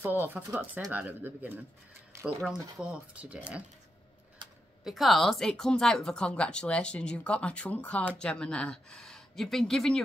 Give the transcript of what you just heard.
4th. I forgot to say that at the beginning. But we're on the 4th today. Because it comes out with a congratulations. You've got my trump card, Gemini. You've been given your